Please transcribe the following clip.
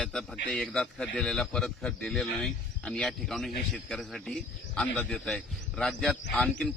तर फक्त एकदाच खत दिलेला, परत खत दिलेलं नाही आणि या ठिकाणी हे शेतकऱ्यासाठी अंदाज देत आहे. राज्यात आणखीन.